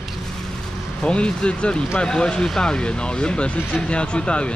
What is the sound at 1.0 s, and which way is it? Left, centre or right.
Speech, left.